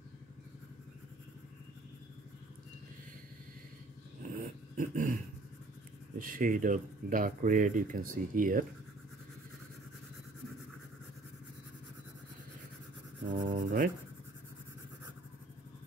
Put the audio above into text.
A shade of dark red you can see here. All right.